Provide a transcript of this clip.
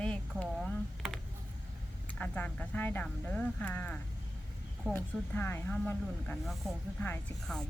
เลขของ อาจารย์กระชายดำเด้อค่ะ โค้งสุดท้ายเฮามาลุ้นกันว่าโค้งสุดท้ายสิเข้า